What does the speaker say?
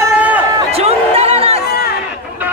중단하라!